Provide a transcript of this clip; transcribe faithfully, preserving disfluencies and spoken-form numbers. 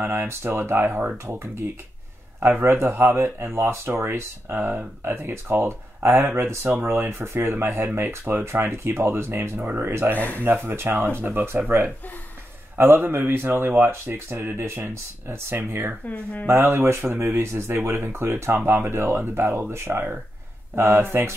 And I am still a die-hard Tolkien geek. I've read The Hobbit and Lost Stories, uh, I think it's called. I haven't read The Silmarillion for fear that my head may explode trying to keep all those names in order, as I had enough of a challenge in the books I've read. I love the movies and only watch the extended editions. That's same here. Mm-hmm. My only wish for the movies is they would have included Tom Bombadil and the Battle of the Shire. Uh, Mm-hmm. Thanks.